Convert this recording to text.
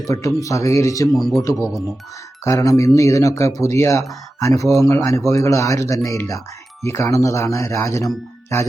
പ്പെട്ടും സഹകരിച്ചും മുൻപോട്ട് പോകുന്നു. കാരണം ഇന്ന് ഇതിനൊക്കെ പുതിയ അനുഭവികൾ ആരും തന്നെയില്ല. ഈ കാണുന്നതാണ് രാജനും.